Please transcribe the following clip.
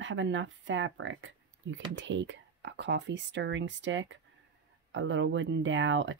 Have enough fabric, you can take a coffee stirring stick, a little wooden dowel, a